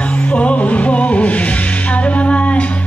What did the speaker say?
Oh, oh, out of my mind.